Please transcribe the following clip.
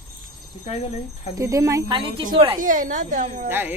ते काय झालंय? ते दे माई. खाली सोड आहे. आहे ना, त्यामुळे.